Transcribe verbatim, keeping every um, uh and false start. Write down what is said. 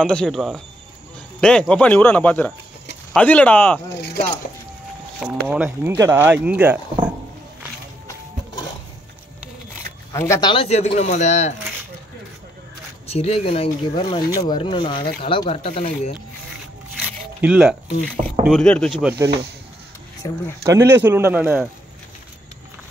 அந்த சைடுடா. டேய் ஒப்பா நீ ஊரா, நான் பார்த்துறேன். அது இல்லடா அம்மோனே, இங்கடா இங்க. அங்கே தானே சேர்த்துக்கணும் மொத. சரியா நான் இங்கே பாரு, நான் இன்னும் வரணும். நான் அதான் களவு கரெக்டாக தானே இது. இல்லை, நீ ஒரு இதை எடுத்து வச்சு பாரு, தெரியும். சரி. கண்ணுலேயே சொல்லுண்டா நான்.